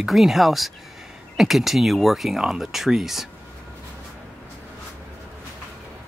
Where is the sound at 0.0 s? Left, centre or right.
Centre.